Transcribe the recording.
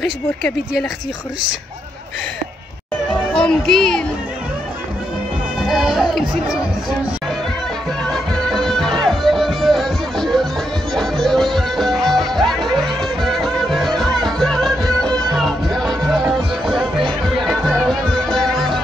غير بوركابي ديال أختي يخرج. ومقيل كاين فين.